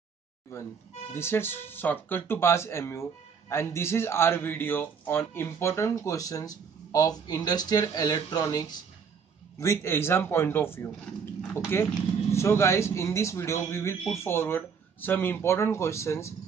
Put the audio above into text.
Everyone, this is Shortcut to Pass MU, and this is our video on important questions of industrial electronics with exam point of view. Okay, so guys, in this video we will put forward some important questions.